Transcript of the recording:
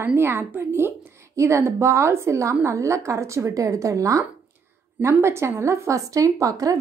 தண்ணி ஆட் பண்ணி இதை அந்த பால்ஸ் இல்லாமல் நல்லா கரைச்சி விட்டு எடுத்துடலாம். நம்ம சேனலை ஃபஸ்ட் டைம் பார்க்குற